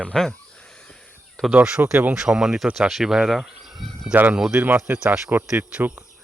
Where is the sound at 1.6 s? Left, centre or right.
Right.